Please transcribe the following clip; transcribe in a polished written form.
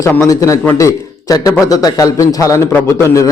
సంబంధించినటువంటి చట్టబద్ధత కల్పించాలని ప్రభుత్వం.